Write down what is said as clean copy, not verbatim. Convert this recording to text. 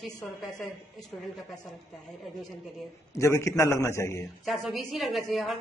2500 रुपये से स्टूडेंट का पैसा लगता है एडमिशन के लिए। जब कितना लगना चाहिए? 420 ही लगना चाहिए। हर।